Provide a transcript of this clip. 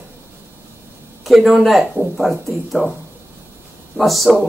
Che non è un partito, ma sono.